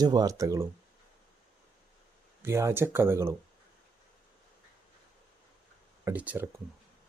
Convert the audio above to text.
വാർത്തകളും വ്യാജക്കഥകളും അടിച്ചിറക്കുന്നു.